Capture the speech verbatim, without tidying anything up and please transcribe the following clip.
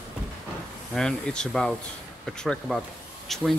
And it's about a track about twenty.